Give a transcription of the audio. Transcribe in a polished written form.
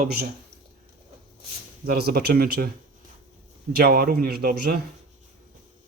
Dobrze. Zaraz zobaczymy, czy działa również dobrze.